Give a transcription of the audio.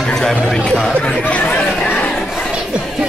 You're driving a big car.